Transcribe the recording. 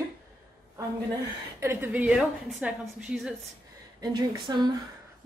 I'm gonna edit the video and snack on some Cheez-Its and drink some.